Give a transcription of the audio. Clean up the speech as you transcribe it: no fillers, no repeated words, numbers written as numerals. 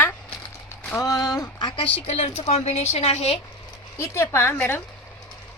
आकाशी कलरचं कॉम्बिनेशन आहे. इथे पहा मॅडम.